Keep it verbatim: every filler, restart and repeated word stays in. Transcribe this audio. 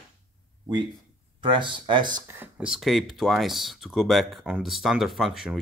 We press E S C, escape twice to go back on the standard function.